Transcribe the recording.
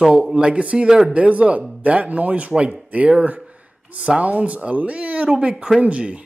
So like you see there, there's that noise right there sounds a little bit cringy.